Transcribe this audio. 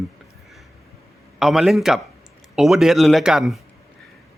เอามาเล่นกับ Overdress เลยแล้วกัน